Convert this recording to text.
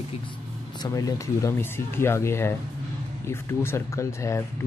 समझ लें थ्योरम इसी की आगे है। If two circles have two